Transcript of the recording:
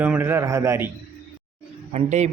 కిలోమీటర్ల రహదారి. అంటే.